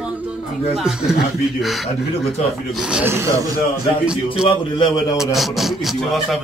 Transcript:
That video, and the video go tell. Video go tell. The video. Tiwa go dey learn whether what happen. Tiwa.